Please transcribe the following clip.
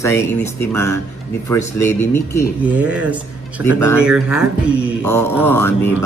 Yung inistima ni First Lady Nikki. Yes. Tsaka Diba? ni Mayor Javi. Oo, di ba?